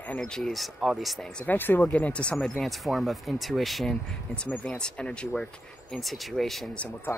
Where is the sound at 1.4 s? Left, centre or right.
Left; by 3.9 s centre.